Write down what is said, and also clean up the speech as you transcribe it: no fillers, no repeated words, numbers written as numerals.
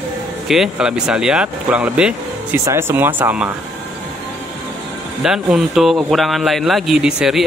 Oke, kalian bisa lihat kurang lebih sisanya semua sama. Dan untuk kekurangan lain lagi di seri